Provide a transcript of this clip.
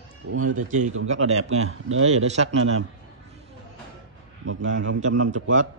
Của Hitachi còn rất là đẹp nha, đế và đế sắt nha anh em. 1050W.